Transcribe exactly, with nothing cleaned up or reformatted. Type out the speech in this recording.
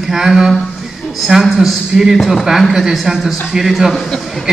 Vaticano, Santo Spirito, Banca del Santo Spirito.